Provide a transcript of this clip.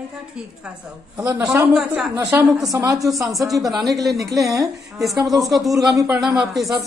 था, ठीक था सब। मतलब नशा मुक्त समाज जो सांसद जी बनाने के लिए निकले हैं, इसका मतलब उसका दूरगामी परिणाम आपके हिसाब से।